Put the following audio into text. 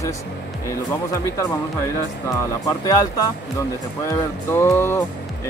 Entonces, los vamos a invitar, vamos a ir hasta la parte alta donde se puede ver todo.